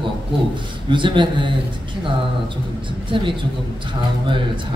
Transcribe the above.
것 같고 요즘에는 특히나 조금 틈틈이 조금 잠을 잘.